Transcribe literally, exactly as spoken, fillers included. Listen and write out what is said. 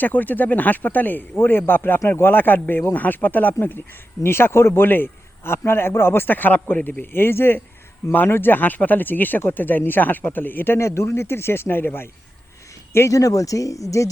করতে যাবেন হাসপাতালে, ওরে বাপরে, আপনার গলা কাটবে এবং হাসপাতালে আপনাকে নেশাখোর বলে আপনার একবার অবস্থা খারাপ করে দেবে। এই যে মানুষ যে হাসপাতালে চিকিৎসা করতে যায় নেশা হাসপাতালে, এটা নিয়ে দুর্নীতির শেষ নাই রে ভাই। এই জন্য বলছি যে।